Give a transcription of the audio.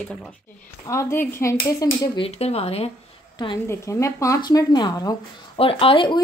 आधे घंटे से मुझे वेट करवा रहे हैं। टाइम देखें, मैं 5 मिनट में आ रहा हूँ और आए हुए।